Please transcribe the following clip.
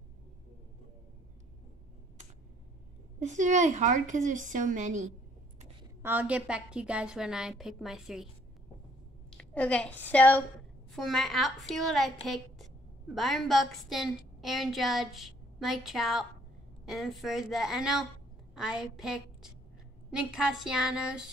This is really hard because there's so many. I'll get back to you guys when I pick my three. Okay, so for my outfield, I picked Byron Buxton, Aaron Judge, Mike Trout, and for the NL, I picked Nick Castellanos,